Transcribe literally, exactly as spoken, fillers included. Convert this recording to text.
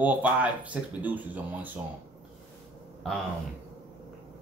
Four, five, six producers on one song. Um.